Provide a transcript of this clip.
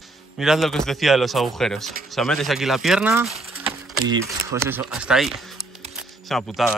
Mirad lo que os decía de los agujeros. O sea, metes aquí la pierna y pues eso, hasta ahí. Es una putada.